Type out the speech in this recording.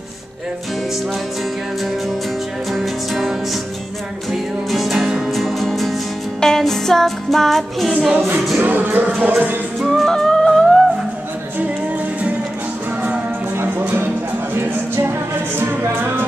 If we slide together, we generate sparks, turn wheels and parts. And suck my penis. It's just around.